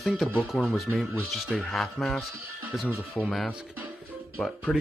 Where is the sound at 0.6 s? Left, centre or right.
Centre.